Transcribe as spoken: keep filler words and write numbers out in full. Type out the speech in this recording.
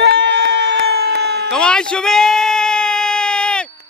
Come on, Shubhi!